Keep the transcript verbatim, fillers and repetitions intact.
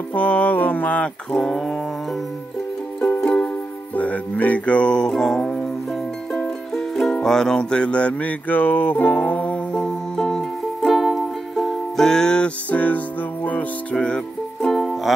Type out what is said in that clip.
Up all of my corn. Let me go home. Why don't they let me go home? This is the worst trip.